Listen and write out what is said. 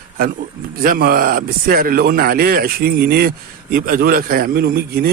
زي ما بالسعر اللي قلنا عليه 20 جنيه، يبقى دولك هيعملوا 100 جنيه.